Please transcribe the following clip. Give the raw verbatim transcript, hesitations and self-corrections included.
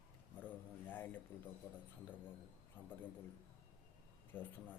మరో న్యాయ నిపుణులతో కూడా చంద్రబాబు సంప్రదింపులు చేస్తున్నారు.